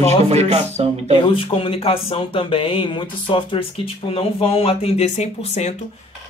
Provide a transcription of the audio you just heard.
De comunicação, muita. Erros de comunicação também, muitos softwares que, tipo, não vão atender 100%